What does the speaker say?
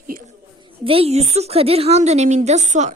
Ve Yusuf Kadir Han döneminde.